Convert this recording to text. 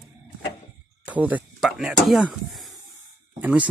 Pull the button out here and listen.